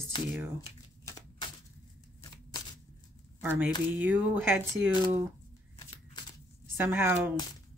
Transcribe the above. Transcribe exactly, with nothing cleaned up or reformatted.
To you. Or maybe you had to somehow